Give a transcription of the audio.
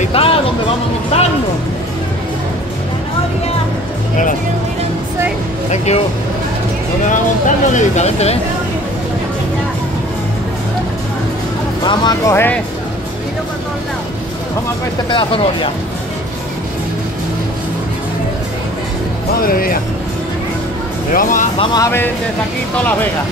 Está donde vamos a montarnos. Thank you. ¿Dónde vamos a montarnos, Edita? Vente, ven. Vamos a coger. Vamos a coger este pedazo de novia. Madre mía. Y vamos a ver desde aquí todas Las Vegas.